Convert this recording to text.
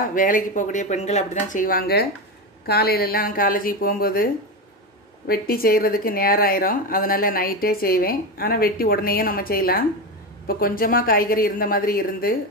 வேலைக்கு போகக்கூடிய பெண்கள் அப்படி தான் செய்வாங்க. காலையிலெல்லாம் காலேஜுக்கு போகும்போது வெட்டி செய்கிறதுக்கு நேரம் ஆயிரும். அதனால் நைட்டே செய்வேன். ஆனால் வெட்டி உடனேயும் நம்ம செய்யலாம். இப்போ கொஞ்சமாக காய்கறி இருந்த மாதிரி இருந்து.